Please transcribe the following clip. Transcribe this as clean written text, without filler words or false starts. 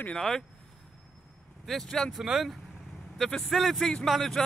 You know, this gentleman, the facilities manager.